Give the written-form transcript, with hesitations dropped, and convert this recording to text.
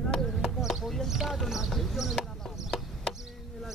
Avere un corpo orientato nella gestione della palla. Nella